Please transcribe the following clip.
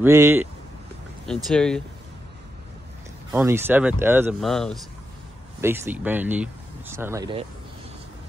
Red interior. Only 7,000 miles. Basically brand new. Something like that.